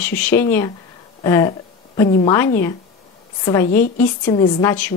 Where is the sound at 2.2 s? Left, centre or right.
Centre.